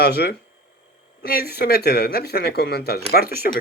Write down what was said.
No i w sumie tyle. Napisane komentarzy. Wartościowe.